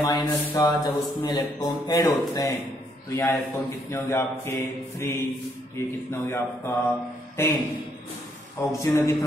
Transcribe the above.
Minus का, जब उसमें इलेक्ट्रॉन ऐड होते हैं तो यहाँ इलेक्ट्रॉन कितने हो गए आपके 3, ये कितना हो गया आपका 10। ऑक्सीजन का कितना?